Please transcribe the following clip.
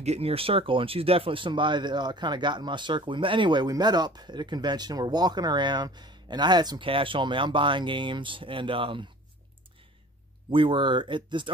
Get in your circle, and she's definitely somebody that kind of got in my circle. We met up at a convention. We're walking around, and I had some cash on me. I'm buying games, and we were at this.